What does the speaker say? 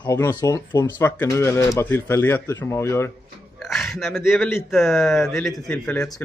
Har vi någon formsvacka nu eller är det bara tillfälligheter som avgör? Nej, men det är väl lite tillfällighet skulle